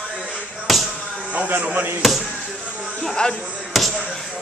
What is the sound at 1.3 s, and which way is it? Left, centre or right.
Speech, right.